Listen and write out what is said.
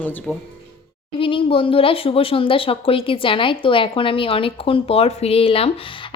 মুছবো। ইভিনিং বন্ধুরা, শুভ সন্ধ্যা সকলকে জানাই। তো এখন আমি অনেকক্ষণ পর ফিরে এলাম।